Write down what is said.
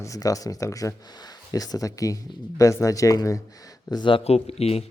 zgasnąć, także jest to taki beznadziejny zakup i